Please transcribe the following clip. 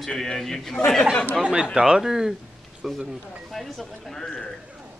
To you, and you can get About my daughter? Something. Why does it look like murder.